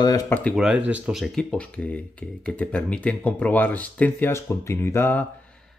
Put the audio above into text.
De las particularidades de estos equipos que te permiten comprobar resistencias, continuidad.